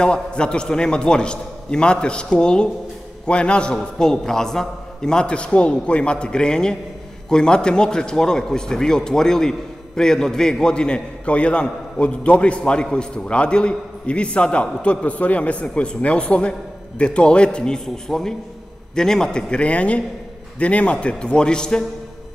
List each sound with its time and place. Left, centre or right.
0.0 s a man's voice: centre